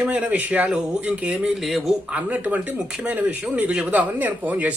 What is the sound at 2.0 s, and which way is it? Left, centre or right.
A woman's voice, right.